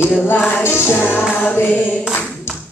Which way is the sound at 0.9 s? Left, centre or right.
Left.